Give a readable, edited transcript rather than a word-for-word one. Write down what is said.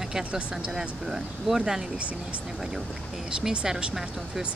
Önöket Los Angelesből. Bordán Lili színésznő vagyok, és Mészáros Márton.